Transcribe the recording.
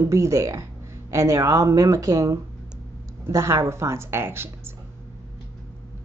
Be there. And they're all mimicking the Hierophant's actions.